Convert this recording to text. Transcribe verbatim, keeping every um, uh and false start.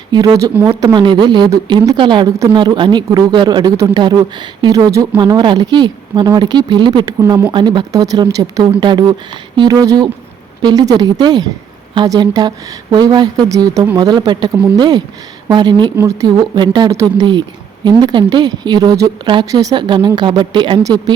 ఈరోజు ముహూర్తం అనేది లేదు, ఎందుకు అలా అడుగుతున్నారు అని గురువుగారు అడుగుతుంటారు. ఈరోజు మనవరాలికి మనవడికి పెళ్లి పెట్టుకున్నాము అని భక్తవత్సలం చెప్తూ ఉంటాడు. ఈరోజు పెళ్లి జరిగితే ఆ జంట వైవాహిక జీవితం మొదలు పెట్టకముందే వారిని మృత్యువు వెంటాడుతుంది. ఎందుకంటే ఈరోజు రాక్షస గణం కాబట్టి అని చెప్పి.